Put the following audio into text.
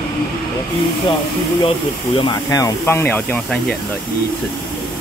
114号西部优质普悠玛开往枋寮经过山线的114。